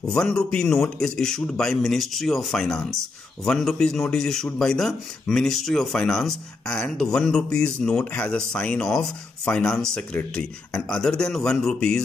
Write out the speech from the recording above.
1 rupee note is issued by Ministry of Finance. 1 rupees note is issued by the Ministry of Finance, and the 1 rupees note has a sign of Finance Secretary. And other than 1 rupees,